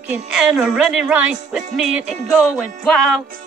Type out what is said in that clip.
And a running right with men and going wild.